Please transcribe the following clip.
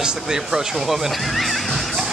Approach a woman.